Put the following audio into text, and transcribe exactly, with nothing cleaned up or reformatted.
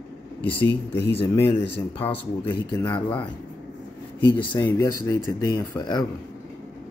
You see, that he's a man that it's impossible that he cannot lie. He the same yesterday, today, and forever.